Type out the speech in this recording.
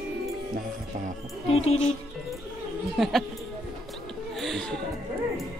Nakakatakot. Tut, tut, tut.